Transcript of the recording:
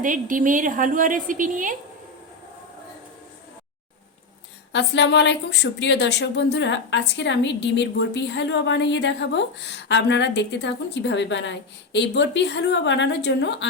ডিমের হালুয়া রেসিপি নিয়ে। আসসালামু আলাইকুম সুপ্রিয় দর্শক বন্ধুরা, আজকের আমি ডিমের বরফি হালুয়া বানিয়ে দেখাবো। আপনারা দেখতে থাকুন কিভাবে বানায়। এই বরফি হালুয়া বানানোর জন্য।